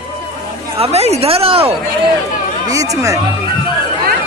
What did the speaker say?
अबे इधर आओ बीच में।